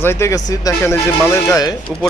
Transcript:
যাইতে গেছি, দেখেন এই যে মালের গায়ে উপরে।